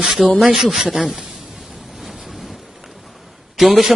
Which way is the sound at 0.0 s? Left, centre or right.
Centre.